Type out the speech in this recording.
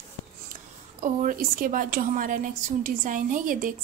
और इसके बाद जो हमारा नेक्स्ट डिज़ाइन है ये देख।